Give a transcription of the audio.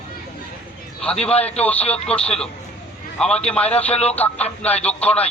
হাদি ভাই একটা ওসিয়ত করছিল, আমাকে মাইরা ফেলুক আক্ষেপ নাই, দুঃখ নাই।